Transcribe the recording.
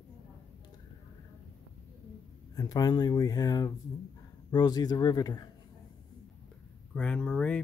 And finally we have Rosie the Riveter. Grand Marais.